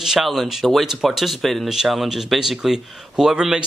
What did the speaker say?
Challenge, the way to participate in this challenge is basically whoever makes